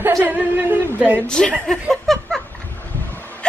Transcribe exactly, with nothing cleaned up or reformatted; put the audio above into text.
Gentleman Veg.